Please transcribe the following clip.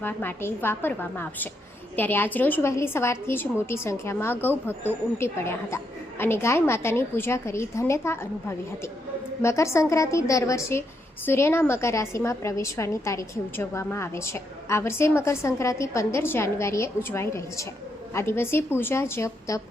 માટે વાપરવામાં આવશે. ત્યારે આજરોજ વહેલી સવારથી જ મોટી સંખ્યામાં ગૌ ભક્તો ઉમટી પડ્યા હતા અને ગાય માતાની પૂજા કરી ધન્યતા અનુભવી હતી. મકર સંક્રાંતિ દર વર્ષે સૂર્યના મકર રાશિમાં પ્રવેશવાની તારીખે ઉજવવામાં આવે છે. આ વર્ષે મકર સંક્રાંતિ 15 જાન્યુઆરીએ ઉજવાઈ રહી છે. આ દિવસે પૂજા, જપ, તપ.